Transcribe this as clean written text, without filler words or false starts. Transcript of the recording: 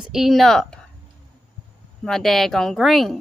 Eating up my daggone greens.